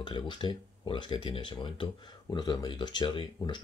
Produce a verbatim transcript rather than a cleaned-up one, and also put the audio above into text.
Que le guste o las que tiene en ese momento, unos dos mallitos cherry, unos.